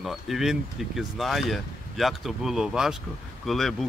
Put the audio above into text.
І він тільки знає, як то було важко, коли був.